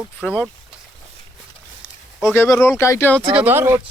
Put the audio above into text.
Frame out. ওকে, এবার role কাইটে হচ্ছে কি ধর।